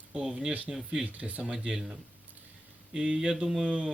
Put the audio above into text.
о внешнем фильтре самодельном. И я думаю,